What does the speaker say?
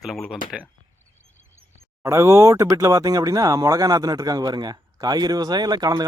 உங்களுக்கு வந்துட்டு வடகோட்டு பிட்டில் பார்த்தீங்க அப்படின்னா மிளகா நாற்று நட்டுருக்காங்க பாருங்க. காய்கறி விவசாயம் எல்லாம் கலந்து.